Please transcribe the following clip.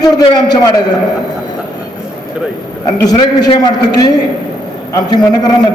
दुर्दैव आमच्या माढ्याचं. आणि दुसरा एक विषय मांडतो की आमची मनकरा नदी.